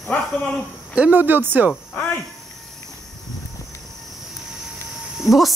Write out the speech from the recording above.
Olha lá, ficou maluco. Ei, meu Deus do céu. Ai. Nossa.